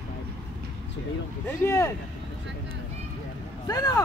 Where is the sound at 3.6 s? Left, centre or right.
Centre.